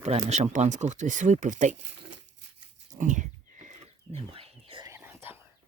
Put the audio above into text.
Правильно, шампанського хтось випив, та й ні, немає ні хрена там.